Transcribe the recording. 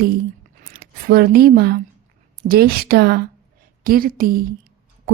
Swarnima, Jyeshtha, Kirti.